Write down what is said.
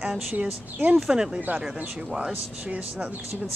And she is infinitely better than she was. You can